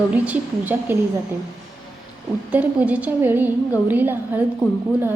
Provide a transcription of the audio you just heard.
गौरीची पूजा केली जाते. उत्तर पूजेच्या वेळी गौरीला हळद कुंकू.